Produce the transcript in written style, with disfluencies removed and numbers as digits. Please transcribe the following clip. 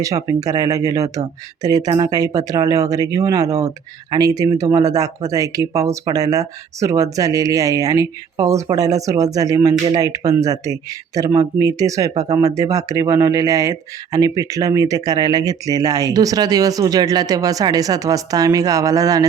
Shopping करायला गेलो होतो, तर येताना काही पत्रावल्या वगैरे घेऊन आलो आहोत. आणि इथे मी तुम्हाला दाखवत आहे की पाऊस पडायला सुरुवात झालेली आहे आणि पाऊस पडायला सुरुवात झाली म्हणजे लाईट पण जाते. तर मग मी ते स्वयंपाकामध्ये भाकरी बनवलेल्या आहेत आणि पिठलं मी ते करायला घेतलेलं आहे. दुसरा दिवस उजडला तेव्हा 7:30 वाजता आम्ही गावाला जाण्यासाठी.